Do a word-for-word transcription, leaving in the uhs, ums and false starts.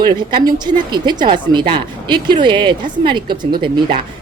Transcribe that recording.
횟감용 채낚기 대짜 왔습니다. 일 킬로그램에 다섯 마리급 정도 됩니다.